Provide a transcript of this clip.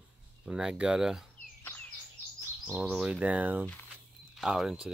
From that gutter all the way down out into